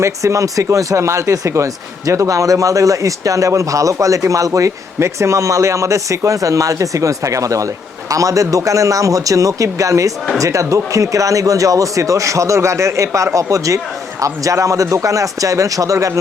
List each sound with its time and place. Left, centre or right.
0.0 s speech: right